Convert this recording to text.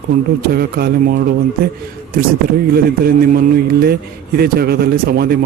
ಜಾಗ ಖಾಲಿ ಮಾಡುವಂತೆ ತಿಳಿಸಿದರು. ಇಲ್ಲದಿದ್ದರೆ ನಿಮ್ಮನ್ನು ಇಲ್ಲೇ ಇದೇ ಜಾಗದಲ್ಲಿ ಸಮಾಧಿ.